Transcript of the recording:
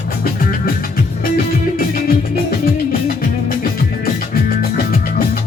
(no speech)